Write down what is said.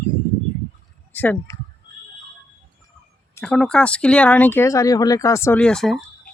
দেখছেন, এখনো কাজ ক্লিয়ার হয়নি, কে চাৰিওফালে কাজ চলি আছে।